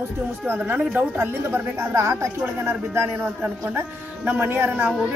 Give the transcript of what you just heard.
ಮುಸ್ತೀವಿ ಮುಸ್ತೀವಿ ಅಂದ್ರೆ ನನಗೆ ಡೌಟ್, ಅಲ್ಲಿಂದ ಬರ್ಬೇಕಾದ್ರೆ ಆ ಟಾಕಿ ಒಳಗೆ ಏನಾರು ಬಿದ್ದಾನೇನೋ ಅಂತ ಅನ್ಕೊಂಡೆ. ನಮ್ಮ ಮನೆಯಾರ ನಾವು ಹೋಗಿ.